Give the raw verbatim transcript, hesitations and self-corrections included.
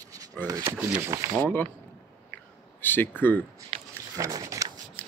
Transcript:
Euh, ce qu'il faut bien comprendre, c'est que euh,